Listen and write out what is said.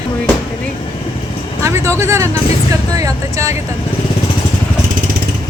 नाही, आम्ही दोघं जणांना मिस करतोय आता चहा घेताना.